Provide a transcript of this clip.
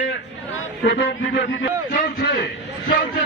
প্রথম, দ্বিতীয়, তৃতীয় চলছে চলছে।